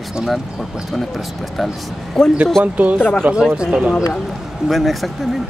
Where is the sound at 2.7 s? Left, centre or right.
Right.